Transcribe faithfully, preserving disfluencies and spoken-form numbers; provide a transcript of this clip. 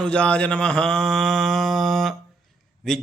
నమః.